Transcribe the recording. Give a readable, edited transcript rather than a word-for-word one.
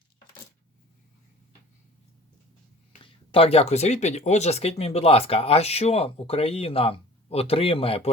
Так, дякую за відповідь. Отже, скажіть мені, будь ласка, а що Україна отримає по